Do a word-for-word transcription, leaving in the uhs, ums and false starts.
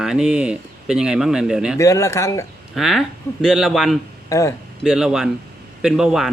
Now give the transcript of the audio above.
นี่เป็นยังไงมั่งนั่นเดี๋ยวนี้ เดือนละครั้ง ฮะเดือนละวัน เออ เดือนละวันเป็นเบาหวาน